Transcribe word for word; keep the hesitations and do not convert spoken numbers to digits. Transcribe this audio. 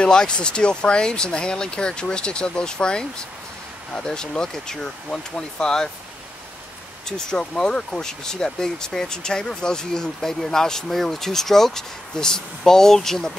Likes the steel frames and the handling characteristics of those frames. Uh, there's a look at your one twenty-five two-stroke motor. Of course, you can see that big expansion chamber. For those of you who maybe are not as familiar with two strokes, this bulge in the